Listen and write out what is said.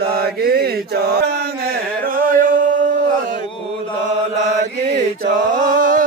लागि चरङे रयो कुद लागि।